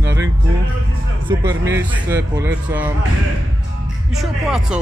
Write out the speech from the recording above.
Na rynku. Super miejsce, polecam. I się opłaca.